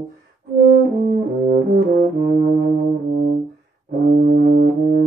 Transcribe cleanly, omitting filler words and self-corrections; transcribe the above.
(no speech)